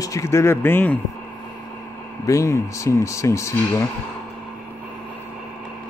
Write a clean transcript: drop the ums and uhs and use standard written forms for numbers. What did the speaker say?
Stick dele é bem, bem sim, sensível, né?